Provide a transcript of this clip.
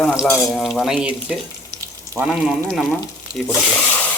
நல்லா வணங்கிடுச்சு. வணங்கினோடனே நம்ம டீ போட்டுக்கலாம்.